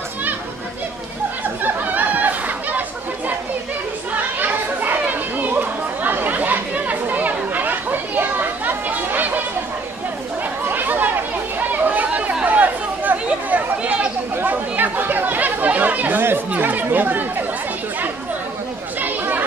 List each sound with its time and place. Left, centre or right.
1.6 s chatter: right
4.4 s chatter: right
10.7 s chatter: right
18.9 s chatter: right